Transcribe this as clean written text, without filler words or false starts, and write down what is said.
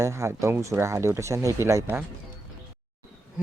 ဟာသုံးခုဆိုတဲ့ဟာလေးကိုတစ်ချက်နှိပ်ပေးလိုက်ပါ။